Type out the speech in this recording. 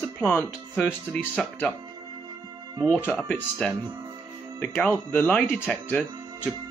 The plant thirstily sucked up water up its stem, the lie detector, to